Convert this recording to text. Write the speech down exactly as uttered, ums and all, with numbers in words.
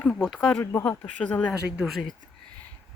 Бо от кажуть багато, що залежить дуже від.